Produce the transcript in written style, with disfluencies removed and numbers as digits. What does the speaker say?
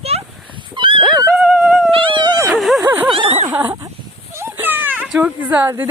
Çok güzeldi.